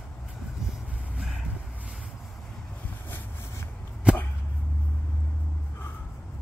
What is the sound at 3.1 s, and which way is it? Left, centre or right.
Vehicle, left.